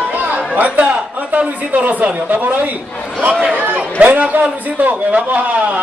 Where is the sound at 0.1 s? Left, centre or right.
Right.